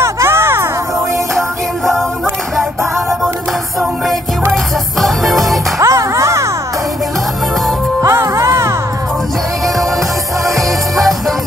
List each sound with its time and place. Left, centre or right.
0.0 s a sound: right
5.0 s music: centre
5.8 s music: right
8.0 s music: right
10.4 s music: centre